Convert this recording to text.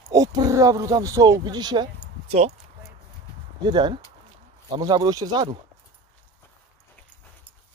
Opravdu tam jsou, vidíš je? Co? Jeden? A možná budou ještě vzadu.